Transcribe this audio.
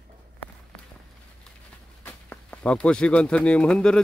박보식 헌터님 흔들어.